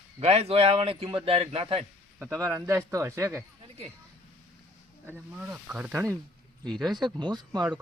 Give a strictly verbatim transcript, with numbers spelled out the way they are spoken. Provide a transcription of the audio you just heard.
ગાય જોયા આવવાની કિંમત ડાયરેક્ટ ના થાય ને. પણ તમારો અંદાજ તો હશે કે? અરે મારો ઘરધણી હીરો છે કે હું શું મારું?